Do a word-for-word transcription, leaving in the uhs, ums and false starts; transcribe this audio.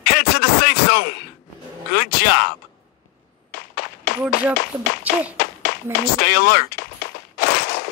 Head to the safe zone. Good job. Good job के बच्चे। मैंने Stay alert.